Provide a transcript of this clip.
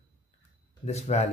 this value.